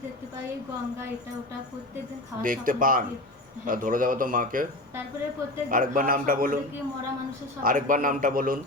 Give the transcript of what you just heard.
দেখতে পাই, এই গঙ্গা, এটা ওটা প্রত্যেকদিন খাওয়ার স্বপ্ন দেখতে পান? দেখি। ধরে দেওয়া তো মাকে। তারপরে প্রত্যেকদিন খাওয়ার আরেকবার নামটা বলুন। স্বপ্ন দেখি, মরা মানুষের স্বপ্ন দেখি। আরেকবার নামটা বলুন।